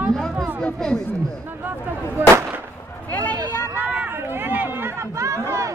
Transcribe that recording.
Λάβετε θέσεις. Έλα Ηλιάνα! Έλα Ηλιάνα, πάμε!